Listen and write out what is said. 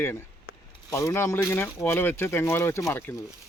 അപ്പോൾ അതുകൊണ്ട് നമ്മളിങ്ങനെ ഓല വെച്ച് തെങ്ങോല വെച്ച് മറയ്ക്കുന്നത്.